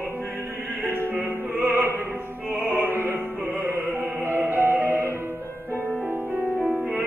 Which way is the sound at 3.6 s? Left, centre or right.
Right.